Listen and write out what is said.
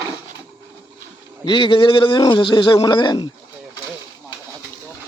Gigi, gigi, gigi, gigi, sasayaw mo lang yan.